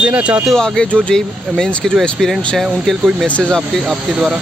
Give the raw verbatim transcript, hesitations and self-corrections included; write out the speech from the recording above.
देना चाहते हो आगे जो जेईई मेंस के जो एस्पिरेंट्स हैं उनके लिए कोई मैसेज आपके आपके द्वारा?